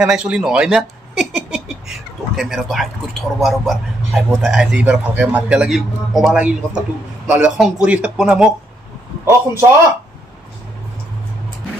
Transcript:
সেনাই চলি নহয় না। তো কেমেৰাটো হাইড কৰি থৰব আৰু এবাৰ আহিব তাই, আহিলে এইবাৰ ভালকে মাতিব লাগিল, ক'বা লাগিল কথাটো, নহ'লে খং কৰি থাকিব না মোক। অ শুনছ?